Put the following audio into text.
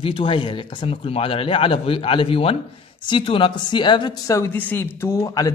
V2 هي اللي قسمنا كل المعادلة عليه على V1. C2 ناقص C average تساوي dC 2 على.